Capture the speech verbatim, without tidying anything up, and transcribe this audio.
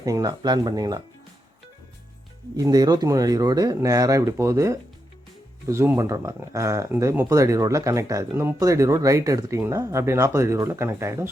பண்ணிங்கன்னா, பிளான் பண்ணிங்கன்னா இந்த இருபத்தி மூணு அடி ரோடு நேராக இப்படி போகுது. இப்போ ஜூம் பண்ணுற பாருங்க, இந்த முப்பது அடி ரோட்டில் கனெக்ட் ஆகுது. இந்த முப்பது அடி ரோடு ரைட் எடுத்துட்டிங்கன்னா அப்படியே நாற்பது அடி ரோட்டில் கனெக்ட் ஆகிடும்.